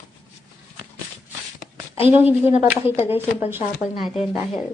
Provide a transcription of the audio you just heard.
I know hindi ko napapakita, guys, yung pag-shuffle natin dahil